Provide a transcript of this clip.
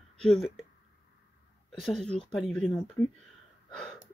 Je vais... Ça, c'est toujours pas livré non plus.